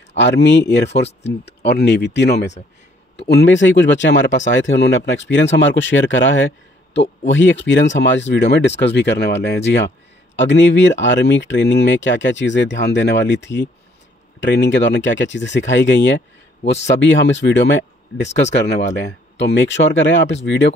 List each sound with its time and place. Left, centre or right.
0.2 s speech: left